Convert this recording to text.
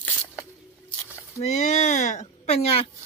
นี่เป็นไง